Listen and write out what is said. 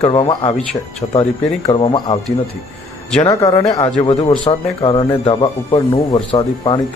કરવામાં આવી છે, છતાં રિપેરિંગ કરવામાં આવતી નથી, જેના કારણે આજે વધુ વરસાદને કારણે ધાબા ઉપરનું વરસાદી પાણી.